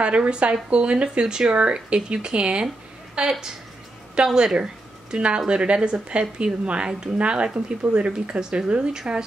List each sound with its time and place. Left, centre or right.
0.0 s speech: right
3.2 s a woman's voice: centre